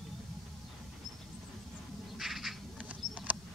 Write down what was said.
(no speech)